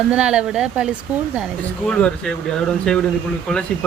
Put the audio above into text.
அந்த நாளை விட பள்ளி ஸ்கூல் தானே. ஸ்கூல் வர செய்யக்கூடிய அதோட வந்து செய்யக்கூடிய வந்து ஸ்காலர்ஷிப்.